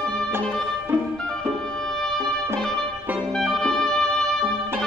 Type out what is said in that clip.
(no speech)